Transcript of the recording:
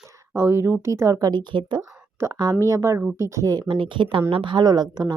ওই রুটি তরকারি খেত। তো আমি আবার রুটি খেয়ে মানে খেতাম না, ভালো লাগতো না।